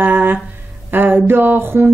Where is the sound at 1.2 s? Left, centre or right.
Right.